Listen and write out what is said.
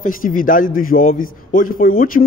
Festividade dos jovens. Hoje foi o último.